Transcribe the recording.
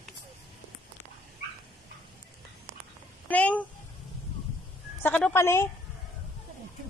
Ning? Sa kado pa ni?